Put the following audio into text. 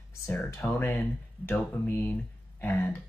Serotonin, dopamine, and